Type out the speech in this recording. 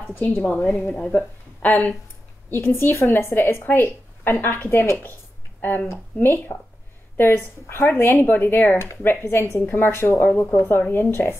To change them all anyway, wouldn't I? But you can see from this that it is quite an academic makeup. There's hardly anybody there representing commercial or local authority interests.